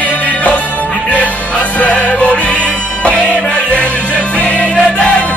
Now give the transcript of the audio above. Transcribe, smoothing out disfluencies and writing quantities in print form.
Dost i pět a své volí, víme jen, že přijde den.